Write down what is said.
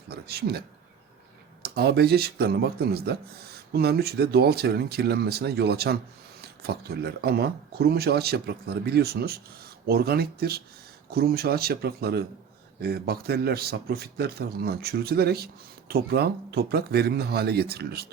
Şimdi ABC şıklarına baktığımızda bunların üçü de doğal çevrenin kirlenmesine yol açan faktörler. Ama kurumuş ağaç yaprakları biliyorsunuz organiktir. Kurumuş ağaç yaprakları bakteriler, saprofitler tarafından çürütülerek toprak verimli hale getirilir.